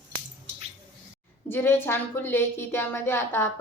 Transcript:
जिरे छान फुलले की त्यामध्ये आता आपण.